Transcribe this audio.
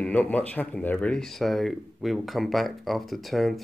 Not much happened there really, so we will come back after turn